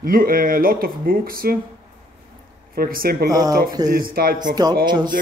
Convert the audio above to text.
A lot of books, for example, a lot of this type of Sculptures.